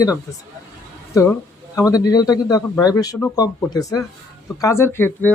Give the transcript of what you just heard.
নামতেছে। তো আমাদের নিডলটা কিন্তু এখন ভাইব্রেশনও কম করতেছে। তো কাজের ক্ষেত্রে।